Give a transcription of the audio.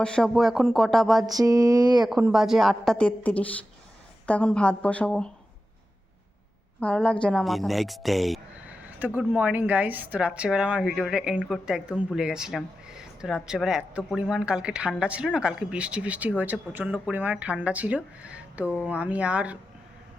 বসাবো। এখন কটা বাজে? এখন বাজে 8:33। তো এখন ভাত বসাবো, ভালো লাগছে না মাথা। The next day. তো good morning guys. তো রাত্রেবেলা আমার ভিডিওটা এন্ড করতে একদম ভুলে গেছিলাম। তো রাত্রেবেলা এত পরিমাণ কালকে ঠান্ডা ছিল না, কালকে বৃষ্টি ফিষ্টি হয়েছে, প্রচণ্ড পরিমাণে ঠান্ডা ছিল। তো আমি আর